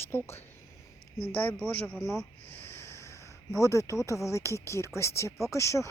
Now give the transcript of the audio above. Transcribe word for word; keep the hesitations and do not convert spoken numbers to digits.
Штук. Не дай Боже, воно буде тут у великій кількості. Поки що.